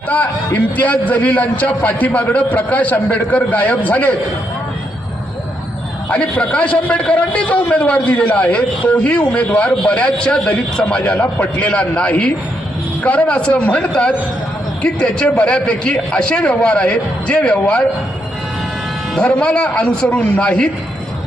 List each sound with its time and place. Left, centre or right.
0.1 s a man's voice: left
6.1 s a man's voice: left
19.1 s a man's voice: centre